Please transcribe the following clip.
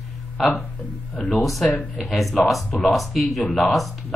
अब लॉस है, has lost, तो लॉस की जो लास्ट।